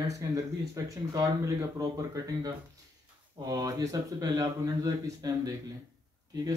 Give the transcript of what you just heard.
के अंदर भी इंस्ट्रक्शन कार्ड मिलेगा प्रॉपर कटिंग का। और ये सबसे पहले आप बोनांज़ा की स्टैम्प देख लें, ठीक है।